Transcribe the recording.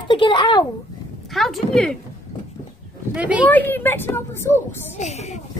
To get it out. How do you? Maybe. Why are you mixing up the sauce?